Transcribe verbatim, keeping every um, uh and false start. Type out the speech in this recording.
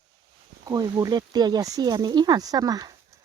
Koivulettiä ja sieni ihan sama.